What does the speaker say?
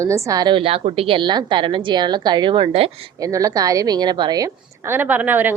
ഒന്നും സാരമില്ല, ആ കുട്ടിക്ക് എല്ലാം തരണം ചെയ്യാനുള്ള കഴിവുണ്ട് എന്നുള്ള കാര്യം ഇങ്ങനെ പറയും. അങ്ങനെ പറഞ്ഞാൽ അവരങ്ങ്.